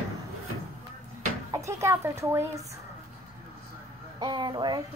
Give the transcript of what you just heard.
I take out their toys, and where